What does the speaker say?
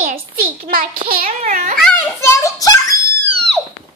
Here, seek my camera. I'm Silly Chelly!